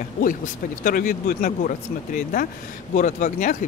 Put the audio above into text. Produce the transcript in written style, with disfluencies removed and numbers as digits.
Ой, господи, второй вид будет на город смотреть, да? Город в огнях. И